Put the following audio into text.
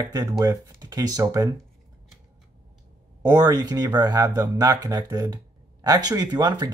Connected with the case open, or you can either have them not connected. Actually, if you want to forget